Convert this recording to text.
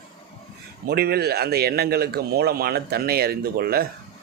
முடிவில் அந்த எண்ணங்களுக்கு மூலமான தன்னை அறிந்து கொள்ள.